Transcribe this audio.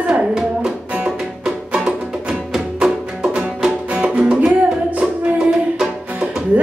Desire. Give it to me.